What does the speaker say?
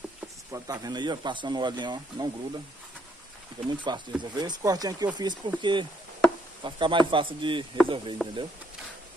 Vocês podem estar vendo aí, ó, passando o óleo, ó, não gruda. Fica muito fácil de resolver. Esse cortinho aqui eu fiz porque pra ficar mais fácil de resolver, entendeu?